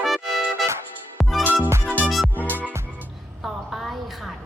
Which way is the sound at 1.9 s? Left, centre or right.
Right.